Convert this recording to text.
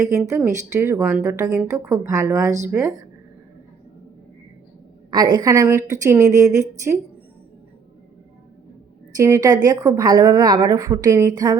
কিন্তু মিষ্টির গন্ধটা কিন্তু খুব ভালো আসবে। আর এখানে আমি একটু চিনি দিয়ে দিচ্ছি। চিনিটা দিয়ে খুব ভালোভাবে আবারও ফুটিয়ে নিতে হবে।